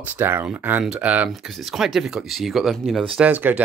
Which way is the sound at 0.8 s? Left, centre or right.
Centre.